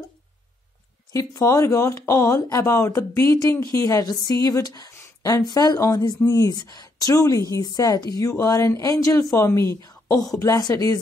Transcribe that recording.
He forgot all about the beating he had received and fell on his knees. "Truly," he said, "you are an angel for me. Oh, blessed is